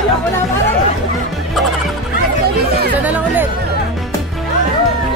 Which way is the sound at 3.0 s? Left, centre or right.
Centre.